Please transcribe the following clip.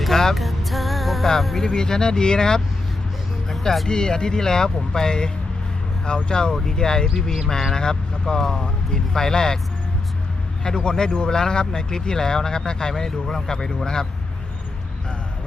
ครับ พบกับ VDP Channel D นะครับ หลังจากที่อาทิตย์ที่แล้วผมไป เอาเจ้า DJI FPV มานะครับ แล้วก็บินไฟแรก ให้ทุกคนได้ดูไปแล้วนะครับ ในคลิปที่แล้วนะครับ ถ้าใครไม่ได้ดูก็ลองกลับไปดูนะครับ